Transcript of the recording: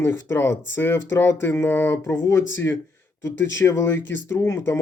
Втрат. Це втрати на проводці. Тут тече великий струм, там.